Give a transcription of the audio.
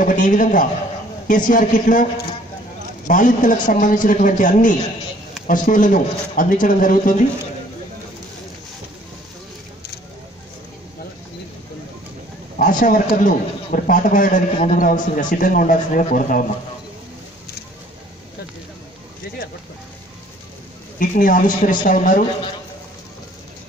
ఒకటి ఈ విధంగా కేసీఆర్ కిట్లో బాలింతలకు సంబంధించినటువంటి అన్ని వస్తువులను అందించడం జరుగుతుంది. ఆశా వర్కర్లు మరి పాట పాడడానికి ముందుకు రావాల్సిందిగా, సిద్ధంగా ఉండాల్సిందిగా కోరుతా ఉన్నాం. కిట్ని ఆవిష్కరిస్తా ఉన్నారు.